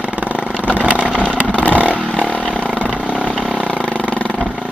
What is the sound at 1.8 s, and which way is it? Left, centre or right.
Vehicle, right.